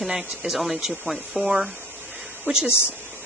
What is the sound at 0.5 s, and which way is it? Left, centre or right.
Speech, centre.